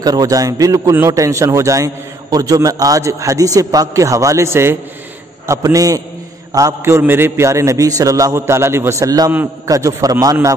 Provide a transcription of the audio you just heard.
हो जाएं, बिल्कुल नो टेंशन हो जाएं। और जो मैं आज हदीस पाक के हवाले से अपने आपके और मेरे प्यारे नबी सल्लल्लाहु ताला अलैहि वसल्लम का जो फरमान मैं।